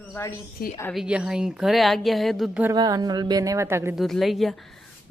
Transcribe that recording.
વાડીથી આવી ગયા અહીં ઘરે, આ ગયા હે દૂધ ભરવા. અનલ બેન એવા તાકડી દૂધ લઈ ગયા.